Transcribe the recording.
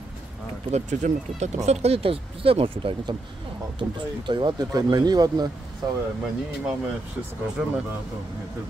Tak. Tutaj przejdziemy, tutaj, to środka nie, to jest z zewnątrz tutaj, nie tam, No, tutaj ładnie, tutaj menu ładne. Całe menu mamy, wszystko, Pokażemy. Prawda, to nie tylko.